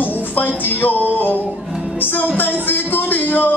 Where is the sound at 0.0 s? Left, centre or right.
Left.